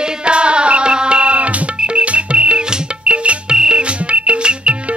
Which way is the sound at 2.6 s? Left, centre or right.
Right.